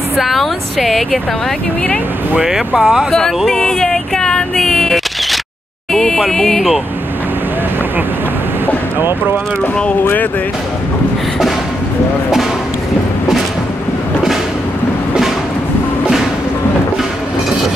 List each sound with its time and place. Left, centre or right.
0.2 s a woman's voice: centre
2.4 s speech: centre
3.1 s speech: centre
5.9 s a sound: centre
6.3 s speech: centre